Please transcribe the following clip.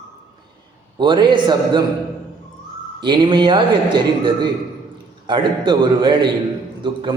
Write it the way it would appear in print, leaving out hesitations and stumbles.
ஒரே சப்தம் இனிமையாக தெரிந்தது, அடுத்த ஒரு வேளையில் துக்கம்.